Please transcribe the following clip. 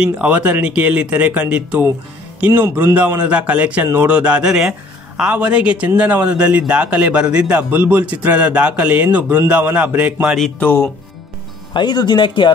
ಅವತರಣಿಕೆಯಲ್ಲಿ ತೆರೆ ಕಂಡಿತ್ತು. ಇನ್ನು ಬೃಂದಾವನದ ಕಲೆಕ್ಷನ್ ನೋಡೋದಾದರೆ ಆವರೆಗೆ ಚಂದನವನದಲ್ಲಿ ದಾಖಲೆ ಬರೆದಿದ್ದ ಬುಲ್ಬುಲ್ ಚಿತ್ರದ ದಾಖಲೆಯನ್ನು ಬೃಂದಾವನ ಬ್ರೇಕ್ ಮಾಡಿತ್ತು. 5 ದಿನಕ್ಕೆ.